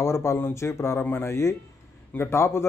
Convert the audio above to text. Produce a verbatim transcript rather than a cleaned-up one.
యాభై రూపాయల నుంచి ప్రారంభమైనాయి. ఇంకా టాప్.